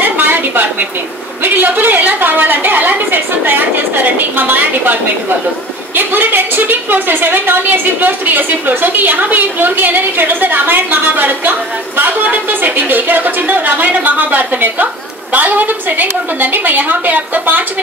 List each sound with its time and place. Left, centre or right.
0.0 s a sound: right
1.4 s a woman's voice: right
5.9 s a woman's voice: right